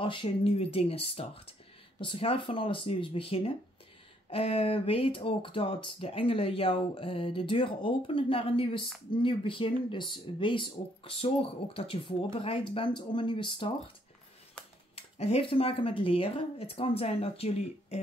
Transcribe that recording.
Als je nieuwe dingen start. Dus er gaat van alles nieuws beginnen. Weet ook dat de engelen jou de deuren openen naar een nieuw begin. Dus zorg ook dat je voorbereid bent om een nieuwe start. Het heeft te maken met leren. Het kan zijn dat jullie